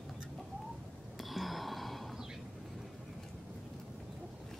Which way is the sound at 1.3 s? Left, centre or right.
Centre.